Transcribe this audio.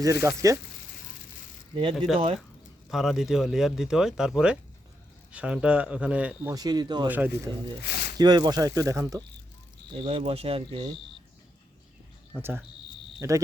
নিজের গাছকে লেয়ার দিতে হয়, ফাড়া দিতে হয়, লেয়ার দিতে হয়, তারপরে সায়নটা ওখানে বসিয়ে দিতে হয়। বসায় দিতে হয়। কিভাবে বসায় একটু দেখান তো। এভাবে বসে আর কি। আচ্ছা, এটা কি?